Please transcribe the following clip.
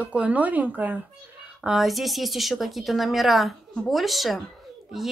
Такое новенькое. Здесь есть еще какие-то номера больше.